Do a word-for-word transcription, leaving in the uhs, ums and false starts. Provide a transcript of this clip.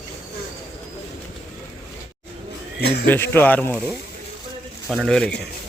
ఈ బెస్ట్ ఆర్మూరు పన్నెండు వేలు వేసారు.